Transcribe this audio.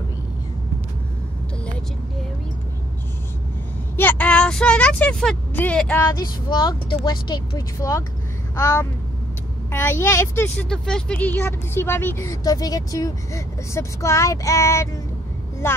The legendary bridge. Yeah, so that's it for this vlog, the Westgate Bridge vlog. Yeah, if this is the first video you happen to see by me, don't forget to subscribe and like.